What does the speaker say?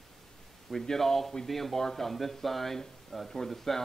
We'd get off, we deembark on this side toward the south.